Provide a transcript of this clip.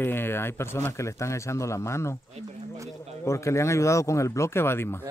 Hay personas que le están echando la mano porque le han ayudado con el bloque, Vadima.